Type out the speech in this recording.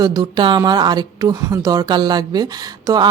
তো দুধটা আমার আরেকটু দরকার লাগবে। তো।